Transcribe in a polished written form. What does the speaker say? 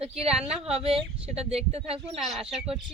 তো কি রান্না হবে সেটা দেখতে থাকুন, আর আশা করছি।